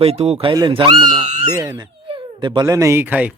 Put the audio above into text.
ભાઈ તું ખાઈ લે ને સાનમુના દે એને, તે ભલે ને એ ખાય.